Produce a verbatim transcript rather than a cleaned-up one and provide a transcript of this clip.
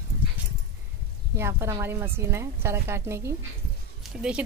यहाँ पर हमारी मशीन है चारा काटने की। तो देखिए।